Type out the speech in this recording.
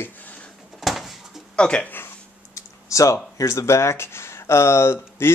Okay, so here's the back. These